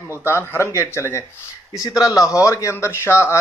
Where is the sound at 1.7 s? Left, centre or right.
Left.